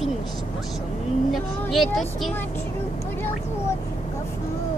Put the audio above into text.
Финиш пошел. Нет, тут смотрю паровозиков.